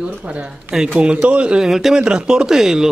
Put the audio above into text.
Con todo, en el tema del transporte,